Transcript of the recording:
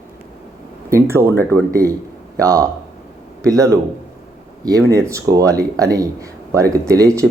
ఇంట్లో ఉన్నటువంటి ఆ పిల్లలు ఏమి నేర్చుకోవాలి అని వారికి.